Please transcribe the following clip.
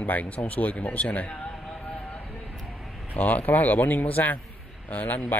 Bánh xong xuôi cái mẫu xe này. Đó, các bác ở Bắc Ninh, Bắc Giang lăn bánh.